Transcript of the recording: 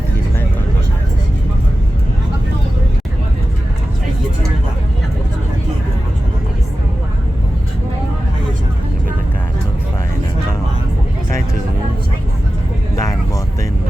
กินได้ตอนไหน บรรยากาศรถไฟนะก็ใกล้ถึง ด่านบอเต็น